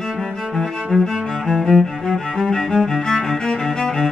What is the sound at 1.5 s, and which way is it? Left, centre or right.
Music, centre.